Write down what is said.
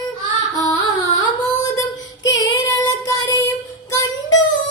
ആമോദം കേരളക്കരയും കണ്ടു.